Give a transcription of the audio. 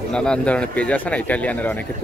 নানান ধরনের পিৎজা আছে না, ইটালিয়ানের অনেকে।